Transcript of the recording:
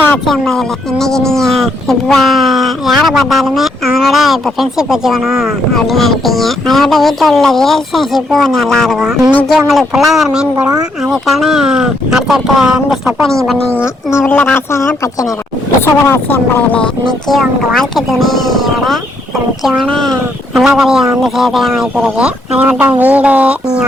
ராசி அன்பர்களே, இன்னைக்கு நீங்க இப்போ யாரை பார்த்தாலுமே அவனோட இப்போ ஃப்ரெண்ட்ஷிப் வச்சுக்கணும் அப்படின்னு நினைப்பீங்க. அதோட வீட்டில் உள்ள ரிலேஷன்ஷிப்பு கொஞ்சம் நல்லா இருக்கும். இன்னைக்கு உங்களுக்கு பொருளாதாரம் மேம்படும். அதுக்கான அடுத்தடுத்த வந்து ஸ்டெப்பை நீங்கள் பண்ணுவீங்க. இன்னைக்கு உள்ள ராசி நிறம் பச்சை நிறம். ரிஷப ராசி அன்பர்களே, இன்னைக்கு உங்க வாழ்க்கை துணையோட ஒரு முக்கியமான நல்ல காரியம் வந்து செய்யறதுக்கான வாய்ப்பு இருக்கு. அது மட்டும் வீடு நீங்கள்.